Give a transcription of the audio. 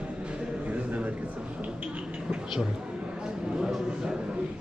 Sorry.